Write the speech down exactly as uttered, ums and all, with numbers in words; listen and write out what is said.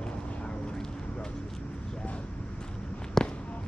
Power Ranger. Jab.